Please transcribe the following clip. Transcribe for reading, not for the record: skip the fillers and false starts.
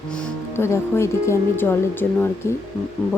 তো দেখো এদিকে আমি জলের জন্য আর কি।